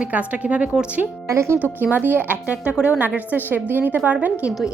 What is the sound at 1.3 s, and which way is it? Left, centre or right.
Speech, right.